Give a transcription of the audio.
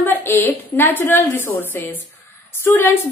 Number 8, natural resources. Students,